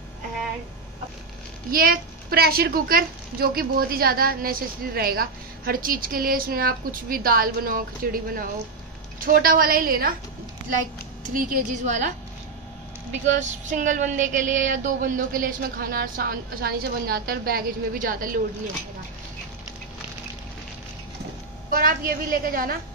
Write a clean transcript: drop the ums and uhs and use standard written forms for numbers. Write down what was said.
And ये pressure cooker जो कि बहुत ही ज़्यादा नेसेसरी रहेगा हर चीज़ के लिए। इसमें आप कुछ भी दाल बनाओ, खिचड़ी बनाओ, छोटा वाला ही लेना, लाइक 3 kgs वाला, because single बंदे के लिए या दो बंदों के लिए इसमें खाना आसानी से बन जाता है और बैगेज में भी ज़्यादा लोड नहीं आएगा। और आप ये भी लेके जाना।